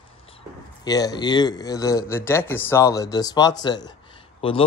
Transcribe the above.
Yeah, the deck is solid. The spots that would look